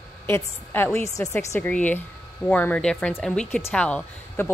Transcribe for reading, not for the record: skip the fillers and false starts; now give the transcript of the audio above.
It's at least a 6-degree warmer difference, and we could tell the